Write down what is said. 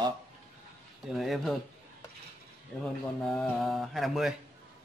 Đó. Thì là êm hơn con 250.